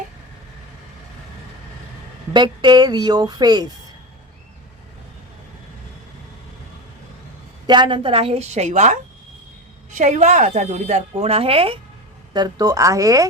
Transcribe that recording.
बॅक्टेरियोफेज. त्यानंतर आहे शैवाळ. शैवाळाचा जोडीदार कोण आहे? तर तो आहे.